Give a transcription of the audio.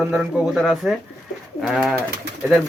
দারুণ কবুতর আছে। এদের।